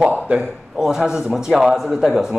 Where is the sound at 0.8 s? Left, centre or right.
Centre.